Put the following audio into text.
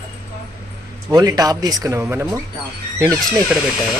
Only top తీసుకున్నామా మనము? నేను ఇచ్చిన ఇక్కడ పెట్టావా?